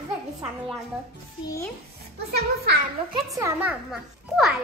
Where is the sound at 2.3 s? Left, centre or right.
Right.